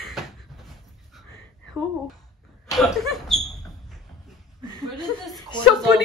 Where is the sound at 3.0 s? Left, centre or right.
Centre.